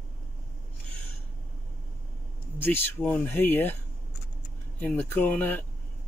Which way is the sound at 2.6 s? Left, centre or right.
Centre.